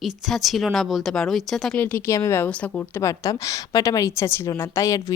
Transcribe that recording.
ইচ্ছা ছিল না বলতে পারো। ইচ্ছা থাকলে ঠিকই আমি ব্যবস্থা করতে পারতাম, বাট আমার ইচ্ছা ছিল না, তাই আর।